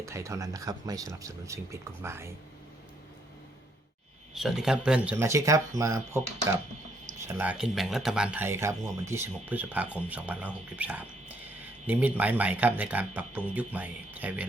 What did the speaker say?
ไทยเท่านั้นนะครับ ไม่สนับสนุนสิ่งผิดกฎหมาย สวัสดีครับเพื่อนสมาชิกครับมาพบกับสลากกินแบ่งรัฐบาลไทยครับงวดวันที่ 16 พฤษภาคม 2563 นิมิตหมายใหม่ครับในการปรับปรุงยุคใหม่ใช้เว